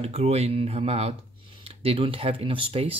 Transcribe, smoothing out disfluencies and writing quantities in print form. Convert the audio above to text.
Growing in her mouth, they don't have enough space.